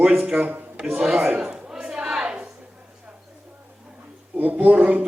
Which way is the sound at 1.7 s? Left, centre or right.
Centre.